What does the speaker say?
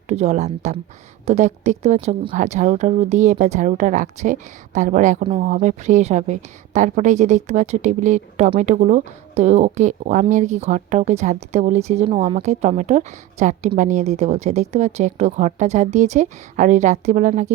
একটু জল আনতাম। তো দেখতে পাচ্ছ ঝাড়ু টাড়ু দিয়ে এবার ঝাড়ুটা রাখছে, তারপরে এখনও হবে ফ্রেশ হবে। তারপরে এই যে দেখতে পাচ্ছ টেবিলে টমেটোগুলো, তো ওকে আমি আর কি ঘরটা ওকে ঝাড় দিতে বলেছি জন্য ও আমাকে টমেটোর চাটনি বানিয়ে দিতে বলছে। দেখতে পাচ্ছ একটু ঘরটা ঝাড় দিয়েছে। আর এই রাত্রিবেলা নাকি।